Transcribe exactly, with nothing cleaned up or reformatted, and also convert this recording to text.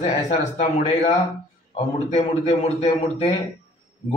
ऐसा रास्ता मुड़ेगा और मुड़ते मुड़ते मुड़ते मुड़ते।